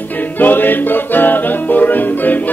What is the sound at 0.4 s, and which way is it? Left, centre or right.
Music, left.